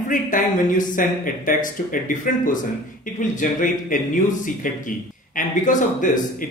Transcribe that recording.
Every time when you send a text to a different person, it will generate a new secret key. And because of this, it